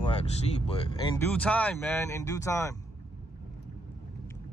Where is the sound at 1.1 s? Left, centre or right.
Centre.